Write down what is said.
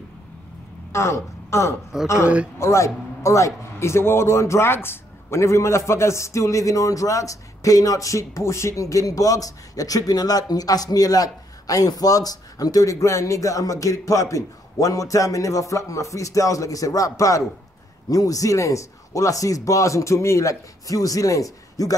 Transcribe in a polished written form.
Okay. All right. Is the world on drugs? When every motherfucker's still living on drugs, paying out shit, bullshit, and getting bugs. You're tripping a lot and you ask me a lot. I ain't fucks. I'm 30 grand, nigga. I'ma get it popping. One more time and never flop my freestyles like it's a rap battle. New Zealand's. All I see is bars into me like few Zealands. You got.